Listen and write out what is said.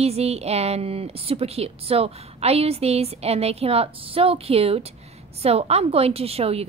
Easy and super cute. So I use these and they came out so cute. So I'm going to show you.